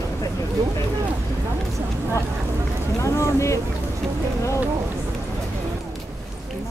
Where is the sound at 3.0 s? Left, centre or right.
Left.